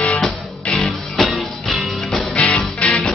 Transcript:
(no speech)